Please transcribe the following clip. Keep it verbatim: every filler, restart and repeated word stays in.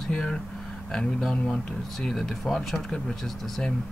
Here, and we don't want to see the default shortcut, which is the same.